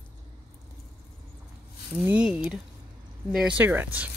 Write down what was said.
Need their cigarettes.